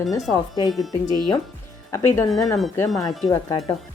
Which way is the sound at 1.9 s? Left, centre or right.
Centre.